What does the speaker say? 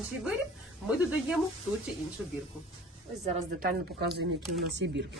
Інший виріб, ми додаємо ту чи іншу бірку. Ось зараз детально показуємо, які у нас є бірки.